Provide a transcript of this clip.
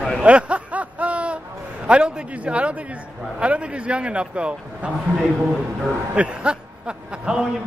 I don't think he's young enough though. I'm 2 days older than dirt. How long you